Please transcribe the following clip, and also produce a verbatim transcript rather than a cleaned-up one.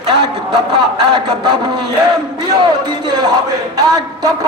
এক দফা এক দাবি, এমপিও দিতে হবে। এক দফা।